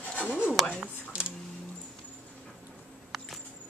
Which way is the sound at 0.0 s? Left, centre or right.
Left.